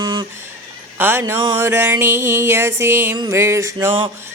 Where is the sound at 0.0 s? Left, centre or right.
Centre.